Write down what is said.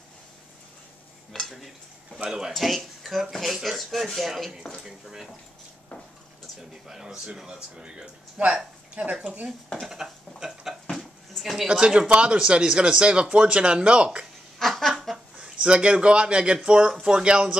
Mr. Heat? By the way. Cook cake is good, Debbie. Shopping and cooking for me. That's gonna be vital. I'm assuming that's gonna be good. What? Heather cooking? It's gonna be what? That's what your father said. He's gonna save a fortune on milk. So I get to go out and I get four gallons.